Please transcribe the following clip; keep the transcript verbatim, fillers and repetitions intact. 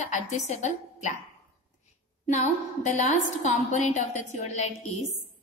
Adjustable clamp. Now the last component of the theodolite is